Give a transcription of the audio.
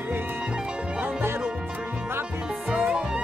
On that old dream I've been so.